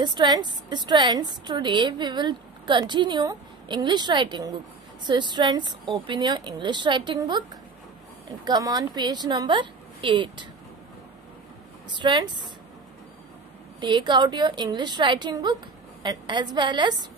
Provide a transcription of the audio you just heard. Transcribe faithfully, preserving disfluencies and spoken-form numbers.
Students, students, today we will continue English writing book. So students, open your English writing book and come on page number eight. Students, take out your English writing book and as well as